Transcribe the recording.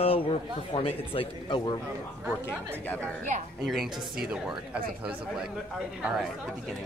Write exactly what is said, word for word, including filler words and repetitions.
Oh, we're performing. It's like, oh, we're working together. Yeah. And you're getting to see the work as opposed to like, all right, the beginning.